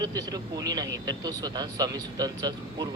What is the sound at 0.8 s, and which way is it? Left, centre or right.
Speech, right.